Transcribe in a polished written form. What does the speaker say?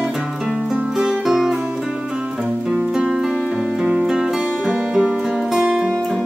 (no speech)